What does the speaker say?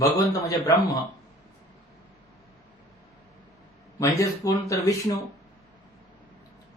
भगवंत म्हणजे ब्रह्म, म्हणजेच कोण तर विष्णू.